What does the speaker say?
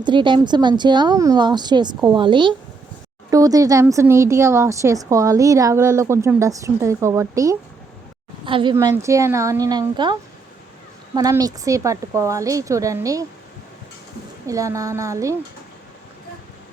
3 times మంచిగా wash చేసుకోవాలి. 2-3 times నీట్గా వాష్ చేసుకోవాలి. రాగులలో కొంచెం డస్ట్ ఉంటుంది కాబట్టి. అవి మంచిగా నానినాక మనం మిక్సీ పట్టుకోవాలి. చూడండి, ఇలా నానాలి.